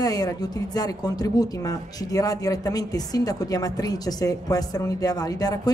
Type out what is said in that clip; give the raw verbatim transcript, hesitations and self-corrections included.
Era di utilizzare i contributi, ma ci dirà direttamente il sindaco di Amatrice se può essere un'idea valida, era quella.